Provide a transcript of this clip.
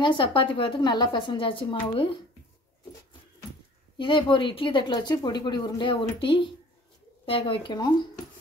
சப்பாத்தி பதத்துக்கு நல்லா பிசைஞ்சாச்சு மாவு. இதை இப்போ ஒரு இட்லி தட்டில் வச்சு பொடி பொடி உருண்டையாக உருட்டி வேக வைக்கணும்.